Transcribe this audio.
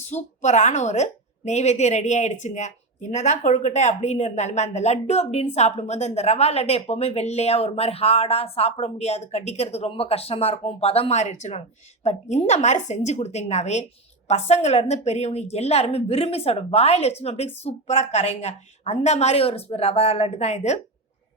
சூப்பரான ஒரு நெய்வேத்தியம் ரெடி ஆயிடுச்சுங்க. என்னதான் கொழுக்கட்டை அப்படின்னு இருந்தாலுமே அந்த லட்டு அப்படின்னு சாப்பிடும்போது அந்த ரவா லட்டு எப்போவுமே வெள்ளையாக ஒரு மாதிரி ஹார்டாக சாப்பிட முடியாது, கடிக்கிறதுக்கு ரொம்ப கஷ்டமாக இருக்கும், பதம் மாறிடுச்சுன்னு. பட் இந்த மாதிரி செஞ்சு கொடுத்தீங்கன்னாவே பசங்கள்லேருந்து பெரியவங்க எல்லாருமே விரும்பி சாப்பிட, வாயில் வச்சு அப்படியே சூப்பராக கரைங்க. அந்த மாதிரி ஒரு ரவா லட்டு தான் இது.